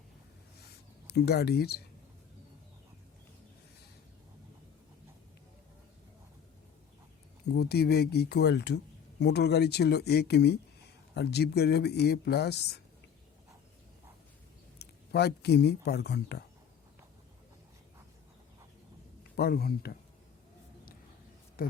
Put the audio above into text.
গাড়ির গতিবেগ equal to, motor গাড়ি ছিল এ কিমি আর জিপ গাড়ি হবে এ প্লাস 5 কিমি পার ঘন্টা, পার ঘন্টা। তা।